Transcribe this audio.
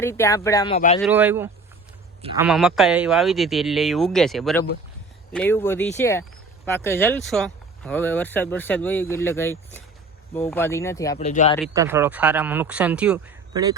રીતે આપણે આમાં બાજરો વાવ્યો, આમાં મકાઈ વાવી દીધી એટલે એ ઉગે છે, બરાબર. એટલે એવું બધી છે. પાકે જલસો. હવે વરસાદ વરસાદ વહી ગયો એટલે કંઈ બહુ ઉપાધિ નથી. આપણે જો આ રીતના થોડોક સારામાં નુકસાન થયું, પણ એક.